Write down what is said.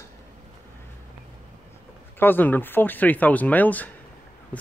Car's done 43,000 miles with